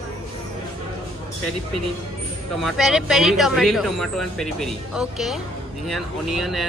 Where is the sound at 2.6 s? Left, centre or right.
Centre.